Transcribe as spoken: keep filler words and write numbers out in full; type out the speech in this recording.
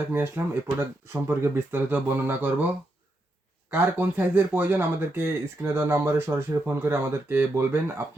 নিয়ে আসলাম। এই প্রোডাক্ট সম্পর্কে বিস্তারিত বর্ণনা করব। কার কোন সাইজের প্রয়োজন আমাদেরকে স্ক্রিনে দেওয়া নাম্বারে সরাসরি ফোন করে আমাদেরকে বলবেন।